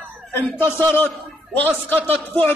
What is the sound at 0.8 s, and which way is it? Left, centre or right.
A man's voice, left.